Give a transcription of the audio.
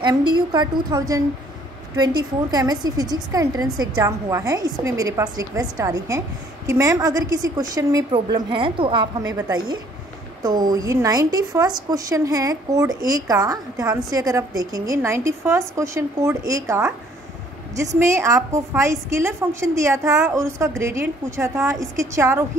MDU का 2024 का MSc physics का एंट्रेंस एग्ज़ाम हुआ है। इसमें मेरे पास रिक्वेस्ट आ रही है कि मैम अगर किसी क्वेश्चन में प्रॉब्लम है तो आप हमें बताइए। तो ये 91st question है कोड ए का, ध्यान से अगर आप देखेंगे 91st question code A का, जिसमें आपको 5 स्केलर फंक्शन दिया था और उसका ग्रेडियंट पूछा था। इसके चारों ही